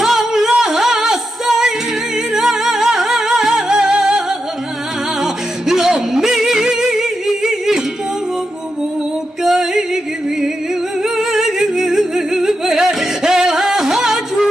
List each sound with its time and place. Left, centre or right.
0.0 s music: centre
3.7 s music: centre
5.2 s music: centre
9.4 s music: centre
11.0 s humming: centre